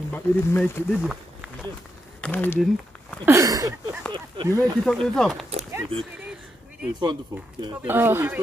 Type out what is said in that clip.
But you didn't make it, did you? You did. No, you didn't. You make it up to the top? Yes, we did. We did. It's wonderful. Yeah. Oh.